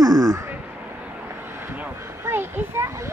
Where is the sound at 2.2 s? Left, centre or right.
Right.